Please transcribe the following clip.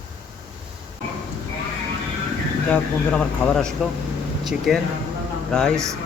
যাক বন্ধুরা, আমার খাবার আসলো, চিকেন রাইস।